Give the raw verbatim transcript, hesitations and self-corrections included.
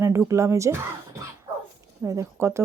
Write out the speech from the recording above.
ঢুকলাম এই যে। দেখো কত।